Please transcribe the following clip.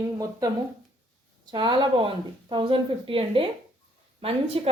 మొత్తము చాలా బాగుంది. 1050 అండి. మంచి.